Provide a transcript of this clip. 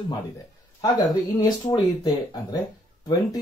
ಮಾಡಿದೆ. ಹಾಗಾದ್ರೆ ಇನ್ ಎಷ್ಟು ಉಳಿಯುತ್ತೆ ಅಂದ್ರೆ 20.